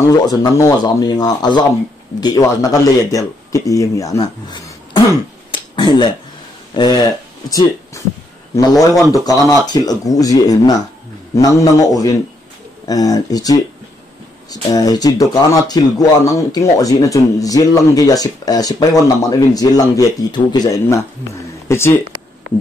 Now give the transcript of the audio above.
Joh chu nano jam jeng a, ajam gei uva na ka le del kit jeng hi ana. Le, hiche naloi hon dukan a thil agu ji in na. Nang nangoh uvin, hiche dukan a thil gu a nang kingoh ji na chun jail lang gei a sipai hon naman uvin jail lang gei ti thu kija in na. Hiche